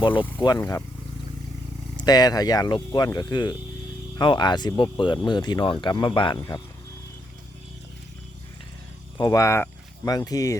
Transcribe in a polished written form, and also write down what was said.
บ่รบกวนครับ แต่ถ้าย้านรบกวนก็คือ เฮาอาจสิบ่เปิดมื้อที่น้องกลับมาบ้านครับ เพราะว่าบางที